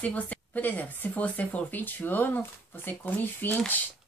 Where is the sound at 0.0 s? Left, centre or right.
Centre.